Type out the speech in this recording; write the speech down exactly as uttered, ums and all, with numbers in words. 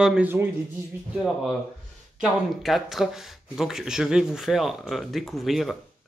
À la maison, il est dix-huit heures quarante-quatre, donc je vais vous faire euh, découvrir.